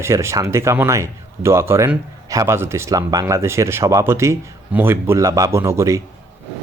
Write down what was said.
দেশের শান্তি কামনায় দোয়া করেন হেফাজত ইসলাম বাংলাদেশের সভাপতি মহিবুল্লাহ বাবুনগরী।